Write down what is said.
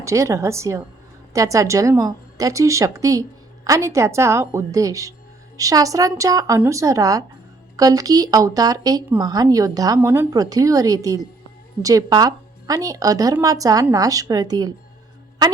रहस्य, त्याचा जन्म, त्याची शक्ती आणि त्याचा उद्देश. शास्त्रांच्या अनुसार कल्की अवतार एक महान योद्धा म्हणून पृथ्वीवर येतील, जे पाप आणि अधर्माचा नाश करतील. आणि